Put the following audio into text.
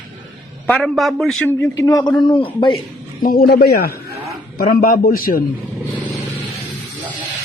Parang bubbles yun yung kinuha ko nung una ba ya? Parang bubbles yun.